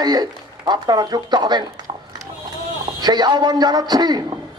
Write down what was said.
আপনারা যুক্ত হবেন, সেই আহ্বান জানাচ্ছি।